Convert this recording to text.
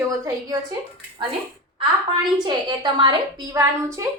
જેવો થઈ ગયો છે અને આ પાણી છે એ તમારે પીવાનું છે.